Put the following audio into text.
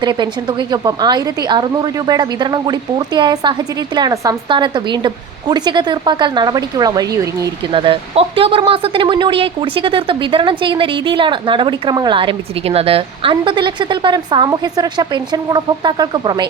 Pension തുകയ്ക്കൊപ്പം 1600 രൂപയുടെ വിതരണം കൂടി പൂർത്തിയായ സാഹചര്യത്തിലാണ് സംസ്ഥാനത്ത് വീണ്ടും കുടിശ്ശിക തീർപ്പാക്കൽ നടപടിക്കുള്ള വഴിയൊരുങ്ങിയിരിക്കുന്നത്. ഒക്ടോബർ മാസത്തിന് മുന്നോടിയായി കുടിശ്ശിക തീർത്ത് വിതരണം ചെയ്യുന്ന രീതിയിലാണ് നടപടിക്രമങ്ങൾ ആരംഭിച്ചിരിക്കുന്നത്. 50 ലക്ഷത്തിൽ പരം സാമൂഹ്യ സുരക്ഷാ പെൻഷൻ ഗുണഭോക്താക്കൾക്ക് പുറമെ